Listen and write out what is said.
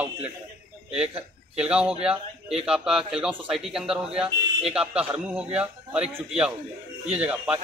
Outlet है। एक खेलगांव हो गया, एक आपका खेलगांव सोसाइटी के अंदर हो गया, एक आपका हरमू हो गया और एक चुटिया हो गया। ये जगह। बाकी।